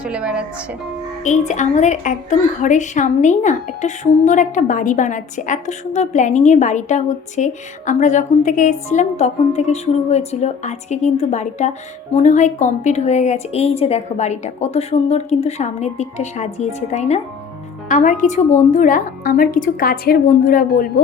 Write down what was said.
চলে বেড়াচ্ছে। এই যে আমাদের একদম ঘরের সামনেই না একটা সুন্দর একটা বাড়ি বানাচ্ছে, এত সুন্দর প্ল্যানিংয়ে বাড়িটা হচ্ছে। আমরা যখন থেকে এসেছিলাম তখন থেকে শুরু হয়েছিল, আজকে কিন্তু বাড়িটা মনে হয় কমপ্লিট হয়ে গেছে। এই যে দেখো বাড়িটা কত সুন্দর কিন্তু সামনের দিকটা সাজিয়েছে, তাই না? আমার কিছু বন্ধুরা, আমার কিছু কাছের বন্ধুরা বলবো।